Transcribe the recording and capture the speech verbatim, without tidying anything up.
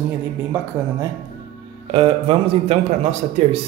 Ali bem bacana, né? Uh, vamos então para nossa terceira.